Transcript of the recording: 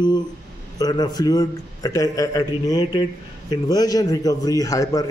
T2 fluid attenuated inversion recovery hyper.